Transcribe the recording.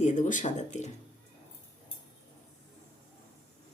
দিয়ে দেবো সাদা তেল।